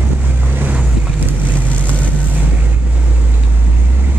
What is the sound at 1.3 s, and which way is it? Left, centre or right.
Vehicle, right.